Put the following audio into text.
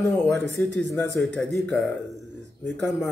Wa risiti zinazohitajika ni kama.